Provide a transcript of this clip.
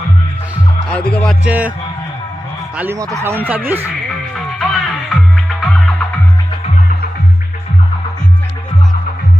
আর ওদিকে বাজছে Kalimata sound service.